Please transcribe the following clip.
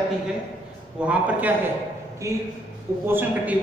है, वहां पर क्या है कि उपोष्ण।